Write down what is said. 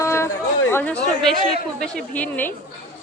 অজস্র বেশি, খুব বেশি ভিড় নেই।